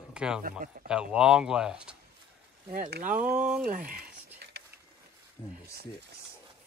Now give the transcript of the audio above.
Come on. At long last. At long last. Number 6.